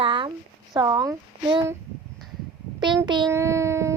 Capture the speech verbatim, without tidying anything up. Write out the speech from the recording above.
าม สอง หนึ่ง ปิงปิง